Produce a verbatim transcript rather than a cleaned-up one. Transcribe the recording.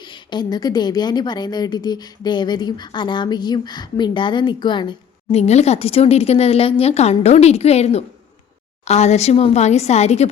എന്നൊക്കെ ദേവയാനി പറയുന്ന കേട്ടിട്ട് രേവതിയും അനാമികയും മിണ്ടാതെ നിൽക്കുവാണ്. നിങ്ങൾ കത്തിച്ചുകൊണ്ടിരിക്കുന്നതെല്ലാം ഞാൻ കണ്ടോണ്ടിരിക്കുമായിരുന്നു. ആദർശ് മോൻ വാങ്ങിയ സാരിക്ക്.